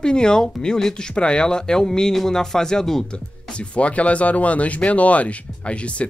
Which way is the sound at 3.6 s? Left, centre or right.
Left.